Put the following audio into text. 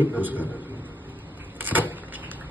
ನಮಸ್ಕಾರ.